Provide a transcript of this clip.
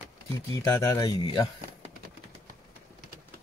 滴滴答答的雨啊。